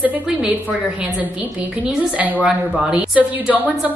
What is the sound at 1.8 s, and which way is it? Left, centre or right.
A woman's voice, centre.